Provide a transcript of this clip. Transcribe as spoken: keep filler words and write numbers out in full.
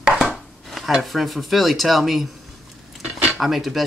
Had a friend from Philly tell me I make the best.